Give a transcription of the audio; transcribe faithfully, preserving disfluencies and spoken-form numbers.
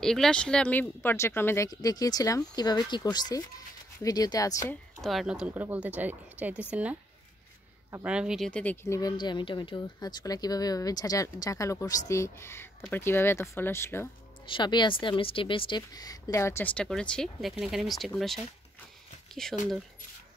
এগুলো আসলে আমি পর্যায়ক্রমে দেখিয়েছিলাম কিভাবে কি করছি, ভিডিওতে আছে, তো আর নতুন করে বলতে চাই চাইতেছেন না, আপনারা ভিডিওতে দেখে নেবেন যে আমি টমেটো গাছগুলো কীভাবে এভাবে ঝাঁঝা ঝাঁকালো করছি, তারপর কীভাবে এত ফল আসলো, সবই আছে। আমি step by step দেওয়ার চেষ্টা করেছি। দেখেন এখানে মিষ্টি কুমড়া শাক কি সুন্দর।